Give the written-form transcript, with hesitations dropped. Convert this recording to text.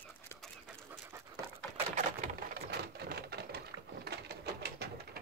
(no speech)